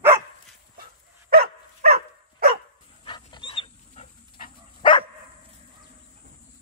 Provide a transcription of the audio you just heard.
(no speech)